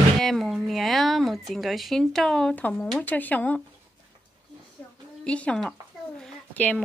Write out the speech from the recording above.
Em một nhà một chuyện cái xin cho thầu muốn cho xong á, ít xong ạ. Chị.